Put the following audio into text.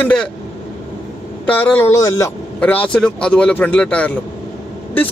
ടയറിലുള്ളതെല്ലാം റാസിലും അതുപോലെ ഫ്രണ്ടിലെ ടയറിലും.